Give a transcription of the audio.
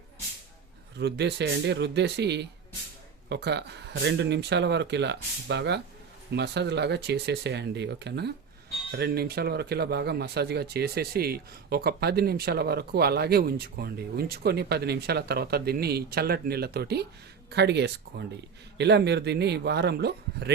రుద్దేసేయండి. రుద్దేసి ఒక 2 నిమిషాల వరకు ఇలా బాగా మసాజ్ లాగా చేసేసేయండి. ఓకేనా? 2 నిమిషాల వరకు ఇలా బాగా మసాజ్గా చేసేసి ఒక 10 నిమిషాల వరకు అలాగే ఉంచుకోండి. ఉంచుకొని 10 నిమిషాల తర్వాత దీన్ని చల్లటి నీళ్ళతోటి కడిగేసుకోండి. ఇలా మీరు దీన్ని వారంలో